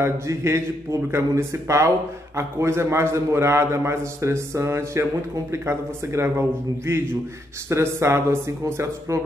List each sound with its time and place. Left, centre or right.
0.0 s a man's voice: right
7.7 s a man's voice: right